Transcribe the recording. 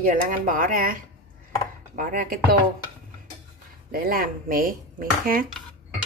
Giờ Lan Anh bỏ ra cái tô để làm mẻ khác.